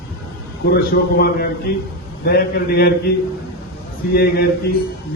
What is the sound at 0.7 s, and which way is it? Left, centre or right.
A man's voice, left.